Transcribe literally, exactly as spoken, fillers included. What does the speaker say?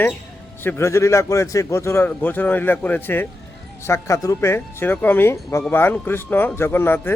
সে ব্রজলীলা করেছে, গোচর গোচরণ লীলা করেছে সাক্ষাৎ রূপে, সেরকমই ভগবান কৃষ্ণ জগন্নাথে।